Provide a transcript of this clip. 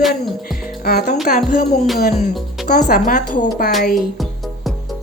อนๆต้องการเพิ่มวงเงินก็สามารถโทรไป